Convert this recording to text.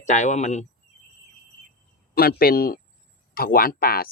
ใจว่ามันเป็น ผักหวานป่า